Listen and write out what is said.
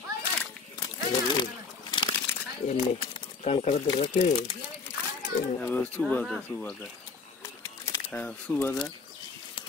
এমনি কান কাটা ধরে রাখলে। সুবাদা সুবাদা, হ্যাঁ সুবাদা।